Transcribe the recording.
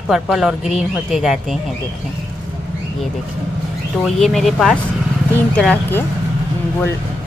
Purple और green होते जाते हैं। देखें, ये देखें, तो ये मेरे पास तीन तरह के गोल।